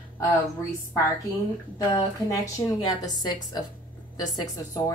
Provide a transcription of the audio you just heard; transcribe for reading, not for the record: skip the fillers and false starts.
Of resparking the connection. We have the Six of Swords.